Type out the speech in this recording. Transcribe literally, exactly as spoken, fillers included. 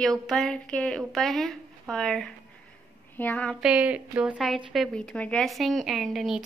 ये ऊपर के ऊपर हैं और यहाँ पे दो साइड्स पे बीच में ड्रेसिंग एंड नीचे।